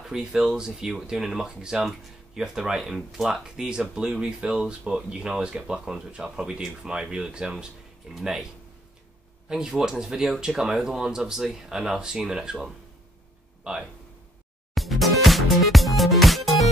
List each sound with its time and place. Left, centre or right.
0.0 s speech: centre
9.5 s speech: centre
14.7 s music: centre